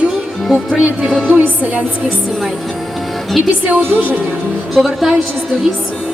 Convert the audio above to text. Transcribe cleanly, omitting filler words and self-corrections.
Був прийнятий в одну із селянських сімей. І після одужання, повертаючись до лісу,